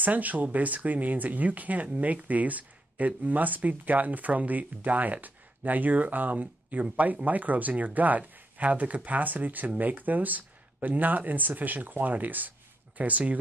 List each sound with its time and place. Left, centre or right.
0.0 s speech: right